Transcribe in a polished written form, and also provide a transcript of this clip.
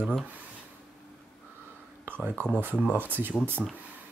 Ne? 3,85 Unzen.